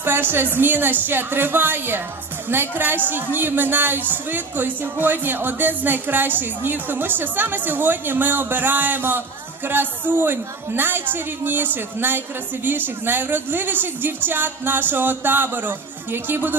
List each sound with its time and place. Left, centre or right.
0.0 s a woman's voice: right